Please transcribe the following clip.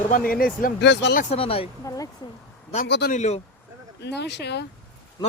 কোরবানি নিয়েছিলাম, ড্রেস ভালো লাগছে না নাই? ভালো লাগছে। দাম কত নিল? 900।